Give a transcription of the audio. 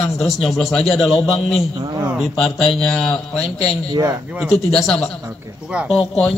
Terus nyoblos lagi ada lobang nih di partainya Klengkeng. Itu tidak sah, Pak. Pokoknya.